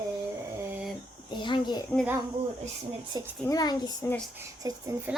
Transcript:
Neden bu isimleri seçtiğini ve hangi isimleri seçtiğini falan.